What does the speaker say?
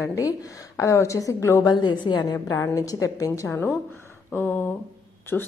అండి. అది వచ్చేసి గ్లోబల్ దేశీ అనే బ్రాండ్ నుంచి తెప్పించాను.